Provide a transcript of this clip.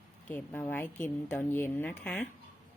เก็บมาไว้กินตอนเย็นนะคะ